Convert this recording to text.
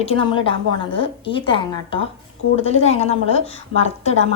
നമ്മൾ ഇടാൻ പോണത് ഈ തേങ്ങ കേട്ടോ. കൂടുതൽ തേങ്ങ നമ്മൾ വറുത്തിടാൻ.